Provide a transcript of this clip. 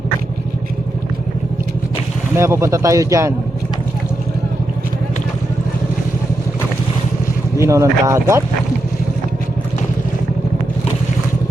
Mamaya pupunta tayo dyan. Linaw ng dagat.